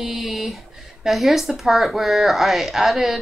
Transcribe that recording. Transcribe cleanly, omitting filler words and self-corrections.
Now here's the part where I added